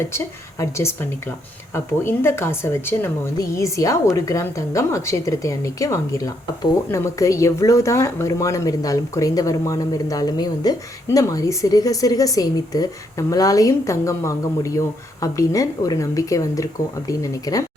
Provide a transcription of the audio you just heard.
வச்சு அட்ஜஸ்ட் பண்ணிக்கலாம். அப்போது இந்த காசை வச்சு நம்ம வந்து ஈஸியாக 1 கிராம் தங்கம் அக்ஷய திருதியை அன்னைக்கு வாங்கிடலாம். அப்போது நமக்கு எவ்வளோதான் வருமானம் இருந்தாலும், குறைந்த வருமானம் இருந்தாலுமே வந்து இந்த மாதிரி சிறுக சிறுக சேமித்து நம்மளாலையும் தங்கம் வாங்க முடியும் அப்படின்னு ஒரு நம்பிக்கை வந்திருக்கும் அப்படின்னு நினைக்கிறேன்.